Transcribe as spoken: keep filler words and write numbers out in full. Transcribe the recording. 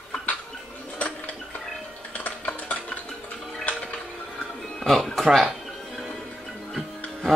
Oh, crap.